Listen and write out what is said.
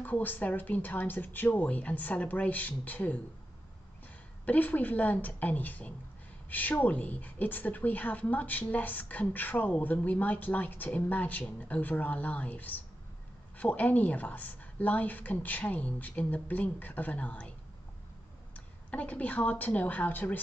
Of course, there have been times of joy and celebration too. But if we've learnt anything, surely it's that we have much less control than we might like to imagine over our lives. For any of us, life can change in the blink of an eye. And it can be hard to know how to